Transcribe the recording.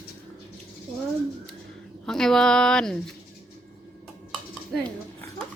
ของไอวอน